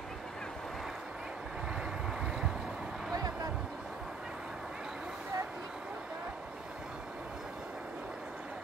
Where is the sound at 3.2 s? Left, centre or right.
Right.